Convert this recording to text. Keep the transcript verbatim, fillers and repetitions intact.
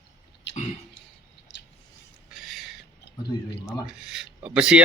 બધું જોઈ મામા. પછી.